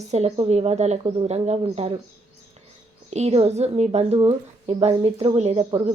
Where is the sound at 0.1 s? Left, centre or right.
Right.